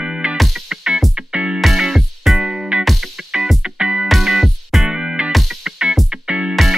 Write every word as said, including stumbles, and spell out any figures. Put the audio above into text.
(no speech)